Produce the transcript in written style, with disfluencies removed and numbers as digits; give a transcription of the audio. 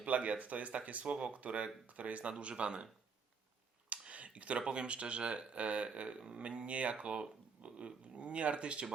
Plagiat to jest takie słowo, które jest nadużywane i które, powiem szczerze, mnie jako nie artyście, bo